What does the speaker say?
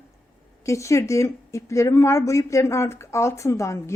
Geçirdiğim iplerim var. Bu iplerin artık altından.